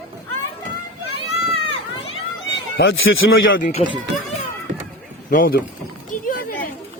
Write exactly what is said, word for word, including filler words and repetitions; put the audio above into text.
Hadi sesime geldin kaçın. Ne oldu? Gidiyor.